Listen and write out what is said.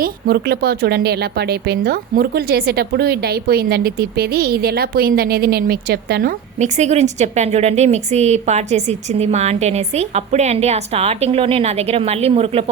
మురుకుల పావు చూడండి ఎలా పాడైపోయిందో. మురుకులు చేసేటప్పుడు ఈ డై పోయిందండి తిప్పేది. ఇది ఎలా పోయింది అనేది నేను మీకు చెప్తాను. మిక్సీ గురించి చెప్పాను చూడండి, మిక్సీ పాడు చేసి ఇచ్చింది మా ఆంటీ అనేసి. అప్పుడే అండి ఆ స్టార్టింగ్లోనే నా దగ్గర మళ్ళీ మురుకుల